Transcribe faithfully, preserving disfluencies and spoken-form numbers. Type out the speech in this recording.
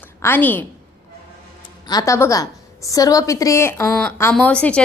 आणि आता बघा, सर्व पित्रे अमावस्येच्या.